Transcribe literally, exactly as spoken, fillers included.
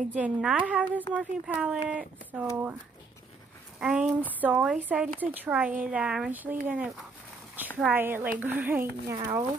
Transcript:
I did not have this Morphe palette, so I'm so excited to try it that I'm actually gonna try it like right now.